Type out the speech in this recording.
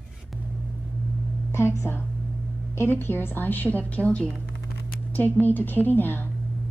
Paxo. It appears I should have killed you. Take me to Katie now.